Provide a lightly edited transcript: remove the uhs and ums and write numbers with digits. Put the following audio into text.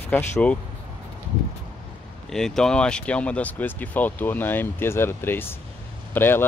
Ficar show. Então eu acho que é uma das coisas que faltou na MT-03 para ela.